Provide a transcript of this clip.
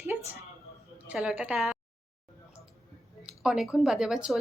ঠিক আছে, চলো টাটা। অনেকক্ষণ বাদে আবার চলে।